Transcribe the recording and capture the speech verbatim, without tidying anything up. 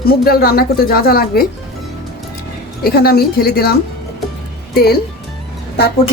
মুগ ডাল রান্না করতে যা যা লাগবে এখানে আমি ঢেলে দিলাম তেল, তারপর।